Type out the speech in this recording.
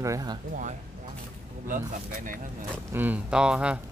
Rồi hả? Đúng rồi. Cũng lớn tầm cây này hết rồi. Ừ, to ha.